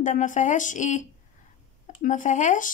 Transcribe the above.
ده ما فيهاش إيه؟ ما فيهاش.